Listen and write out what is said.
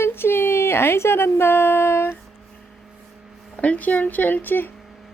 옳지. 아이, 잘한다. 옳지, 옳지, 옳지.